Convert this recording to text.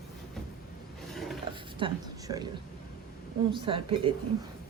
Hafiften şöyle un serpelediğim.